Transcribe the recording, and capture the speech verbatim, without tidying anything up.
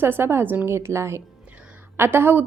असा भाजून घेतला आहे. आता हा.